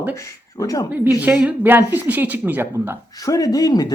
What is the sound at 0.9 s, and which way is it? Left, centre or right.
Speech, right.